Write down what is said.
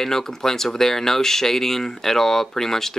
No complaints over there. No shading at all, pretty much.